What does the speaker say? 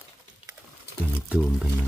ตัวนี้ตูมเป็น